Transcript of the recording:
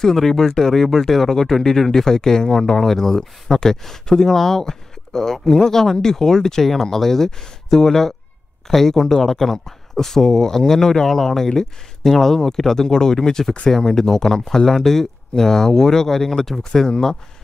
ഒന്ന് റീബിൽഡ് ചെയ്ത് തുടങ്ങും 20 to 25K കൊണ്ടാണ് വരുന്നത്. ഓക്കെ, സോ നിങ്ങൾക്ക് ആ വണ്ടി ഹോൾഡ് ചെയ്യണം, അതായത് ഇതുപോലെ കൈ കൊണ്ട് നടക്കണം. സോ അങ്ങനെ ഒരാളാണെങ്കിൽ നിങ്ങളത് നോക്കിയിട്ട് അതും കൂടെ ഒരുമിച്ച് ഫിക്സ് ചെയ്യാൻ വേണ്ടി നോക്കണം. അല്ലാണ്ട് ഓരോ കാര്യങ്ങളൊക്കെ ഫിക്സ് ചെയ്ത് നിന്നാൽ.